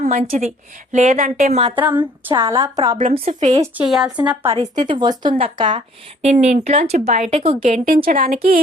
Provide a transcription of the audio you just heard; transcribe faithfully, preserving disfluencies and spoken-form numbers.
మంచిది. లేదంటే మాత్రం చాలా ప్రాబ్లమ్స్ ఫేస్ చేయాల్సిన పరిస్థితి వస్తుందక్క. నిన్ను ఇంట్లోంచి బయటకు గెంటించడానికి.